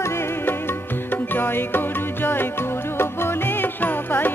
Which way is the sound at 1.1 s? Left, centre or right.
Left.